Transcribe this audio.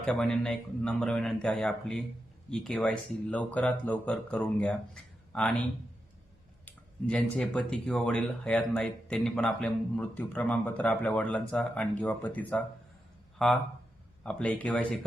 लाडक्या बहिणींना एक नम्र विनंती आहे, आपली eKYC लवकरात लवकर करून घ्या आणि ज्यांचे पती किंवा वडील हयात नाहीत त्यांनी पण आपले मृत्यू प्रमाणपत्र आपल्या वडिलांचा आणि किंवा पतीचा हा आपल्या eKYC.